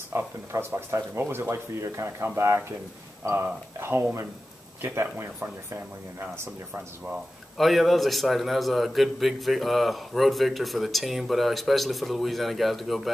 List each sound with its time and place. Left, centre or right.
0.1 s speech: right
5.7 s speech: right
7.5 s a man's voice: centre